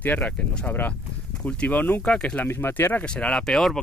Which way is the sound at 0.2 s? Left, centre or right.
Centre.